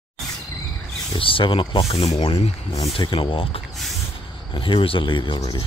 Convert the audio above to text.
It's 7 o'clock in the morning and I'm taking a walk, and here is a lady already.